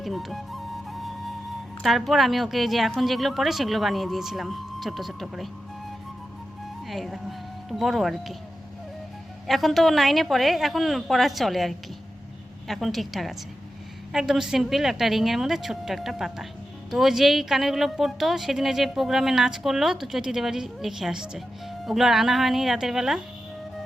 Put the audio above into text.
কিন্তু। তারপর আমি ওকে যে এখন যেগুলো পরে সেগুলো বানিয়ে দিয়েছিলাম ছোট্ট ছোট্ট করে। এই দেখো, একটু বড় আর কি। এখন তো নাইনে পড়ে, এখন পড়া চলে আর কি, এখন ঠিকঠাক আছে। একদম সিম্পল একটা রিংয়ের মধ্যে ছোট্ট একটা পাতা। তো ও যেই কানেরগুলো পরতো সেদিনে যে প্রোগ্রামে নাচ করলো, তো চৈতিদের বাড়ি রেখে আসছে, ওগুলো আর আনা হয়নি রাতের বেলা।